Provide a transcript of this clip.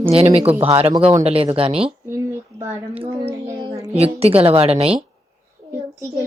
నేను మీకు భారముగా ఉండలేదు గాని నేను మీకు భారంగా ఉండలేదు కానీ యుక్తి గలవాడనై. యుక్తి.